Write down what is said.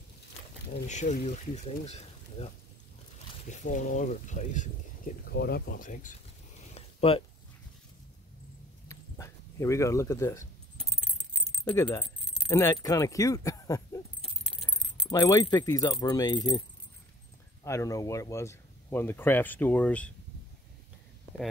And show you a few things. Yeah. They're falling all over the place and getting caught up on things. But here we go. Look at this. Look at that. Isn't that kind of cute? My wife picked these up for me. I don't know what it was. One of the craft stores.